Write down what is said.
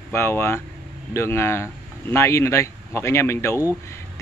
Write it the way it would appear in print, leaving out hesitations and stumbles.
Vào đường line in ở đây, hoặc anh em mình đấu.